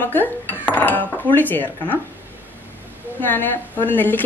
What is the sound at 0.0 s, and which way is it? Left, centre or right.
A woman's voice, left.